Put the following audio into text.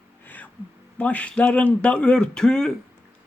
Başlarında örtü.